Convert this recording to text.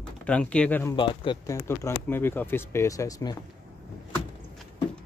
Trunk की अगर हम बात करते हैं तो ट्रंक में भी काफ़ी स्पेस है इसमें।